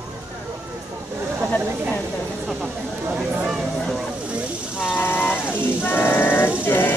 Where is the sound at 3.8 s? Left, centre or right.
Centre.